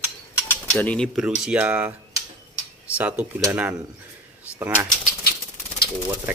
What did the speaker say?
Dan ini berusia 1 bulanan setengah.